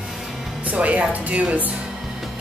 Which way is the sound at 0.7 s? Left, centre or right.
Right.